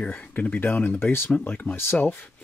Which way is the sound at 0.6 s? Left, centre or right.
Left.